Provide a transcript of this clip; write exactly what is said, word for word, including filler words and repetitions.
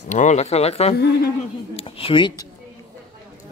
Oh, lekker, lekker. Sweet.